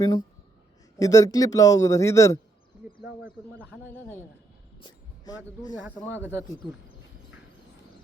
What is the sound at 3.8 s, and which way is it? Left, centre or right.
Speech, centre.